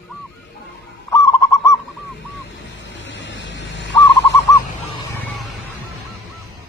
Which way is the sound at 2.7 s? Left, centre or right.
Left.